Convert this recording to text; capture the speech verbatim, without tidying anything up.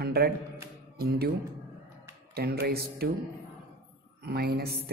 Hundred into ten raise to minus.